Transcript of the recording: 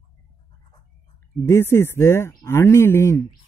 This is the aniline.